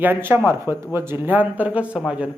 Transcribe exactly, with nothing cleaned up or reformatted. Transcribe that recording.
यांच्यामार्फत व जिल्ह्यांतर्गत समायोजन.